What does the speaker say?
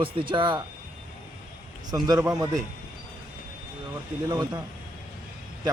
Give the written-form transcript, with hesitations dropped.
व्यवस्थेच्या संदर्भामध्ये व्यवहार केलेला होता. त्या.